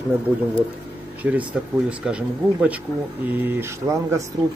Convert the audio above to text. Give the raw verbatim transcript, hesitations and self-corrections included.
Мы будем вот через такую, скажем, губочку и шлангоструб.